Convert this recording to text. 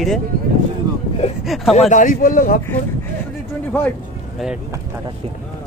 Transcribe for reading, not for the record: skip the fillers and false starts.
আমার দাঁড়িয়ে পড়লো ঘাপ করে। 25। টাটা।